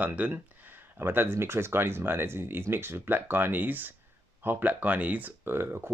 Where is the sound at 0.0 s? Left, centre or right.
Right.